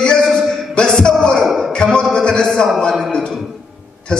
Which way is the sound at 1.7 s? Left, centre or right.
Centre.